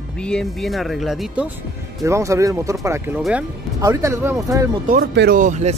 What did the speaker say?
Bien, bien arregladitos. Les vamos a abrir el motor para que lo vean. Ahorita les voy a mostrar el motor, pero les